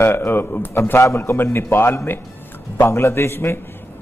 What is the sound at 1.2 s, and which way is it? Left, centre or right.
A man's voice, left.